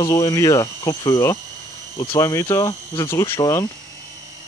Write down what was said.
So in hier, Kopfhöhe. So 2 Meter, bisschen zurücksteuern.